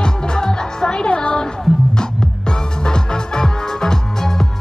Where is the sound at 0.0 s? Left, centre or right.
Left.